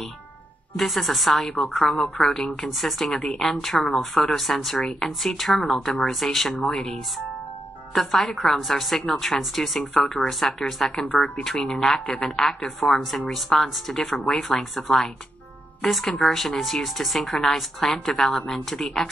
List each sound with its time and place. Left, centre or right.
0.7 s a woman's voice: centre